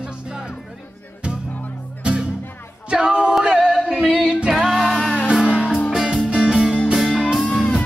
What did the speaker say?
Don't let me down.